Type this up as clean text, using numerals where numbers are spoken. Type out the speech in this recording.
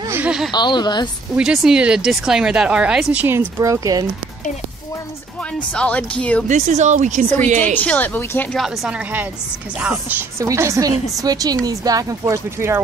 All of us. We just needed a disclaimer that our ice machine is broken. And it forms one solid cube. This is all we can create. So we did chill it, but we can't drop this on our heads, because ouch. So we've just been switching these back and forth between our